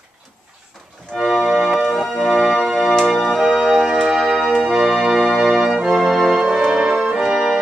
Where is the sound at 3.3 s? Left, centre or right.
Centre.